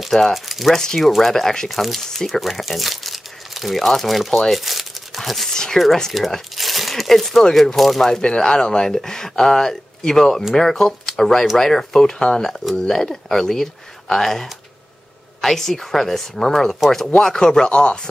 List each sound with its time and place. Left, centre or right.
0.3 s speech: centre
5.5 s speech: centre
6.1 s speech: centre
6.5 s crumpling: centre
7.5 s speech: centre
8.2 s speech: centre
17.6 s speech: left